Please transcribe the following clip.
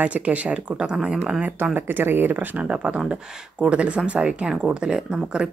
ആഴ്ചയ്ക്ക് ശേഷമായിരിക്കും കേട്ടോ. കാരണം ഞാൻ പറഞ്ഞ തൊണ്ടയ്ക്ക് ചെറിയൊരു പ്രശ്നമുണ്ട്. അപ്പോൾ അതുകൊണ്ട് കൂടുതൽ സംസാരിക്കാനും കൂടുതൽ നമുക്ക്.